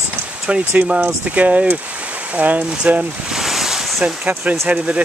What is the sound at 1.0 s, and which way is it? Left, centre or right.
Speech, right.